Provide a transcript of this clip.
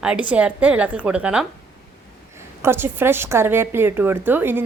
അടി ചേർത്ത് ഇളക്കി കൊടുക്കണം. കുറച്ച് ഫ്രഷ് കറിവേപ്പില ഇട്ട് കൊടുത്തു. ഇനി